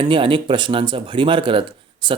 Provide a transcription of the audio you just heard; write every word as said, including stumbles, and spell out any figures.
यांनी अनेक प्रश्नांचा भडीमार करत.